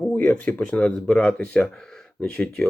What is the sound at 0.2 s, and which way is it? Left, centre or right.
Speech, left.